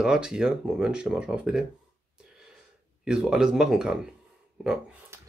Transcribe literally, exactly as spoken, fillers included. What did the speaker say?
Draht hier, Moment, stell mal scharf bitte, hier so alles machen kann. Ja.